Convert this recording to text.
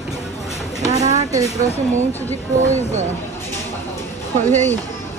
Caraca, ele trouxe um monte de coisa. Olha aí.